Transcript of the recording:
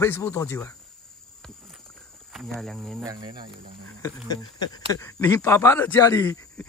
Facebook 多久啊？应该2年了。 2年了，有2年了。你爸爸的家里。